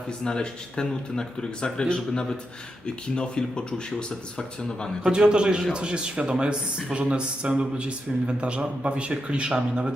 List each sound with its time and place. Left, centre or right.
0.3 s speech: centre
5.0 s speech: centre